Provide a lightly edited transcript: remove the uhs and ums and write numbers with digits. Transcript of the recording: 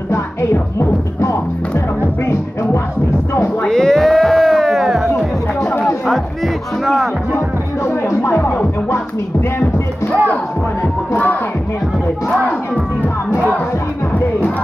I ate up most of the car, set up a beat and watch me stomp like Отлично! And watch me damage it. Running because I can't handle it. MCs I made.